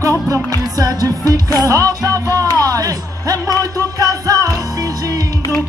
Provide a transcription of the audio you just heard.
Compromisso é edificante. Solta a voz! É muito casal fingindo.